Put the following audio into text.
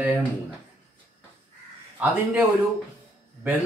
3. അതിന്റെ ഒരു ബന്ധം.